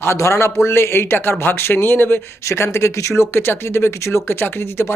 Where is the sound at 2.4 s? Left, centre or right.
Left.